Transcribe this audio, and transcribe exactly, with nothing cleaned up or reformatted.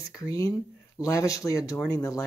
Green, lavishly adorning the